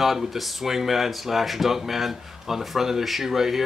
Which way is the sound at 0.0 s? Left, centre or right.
Centre.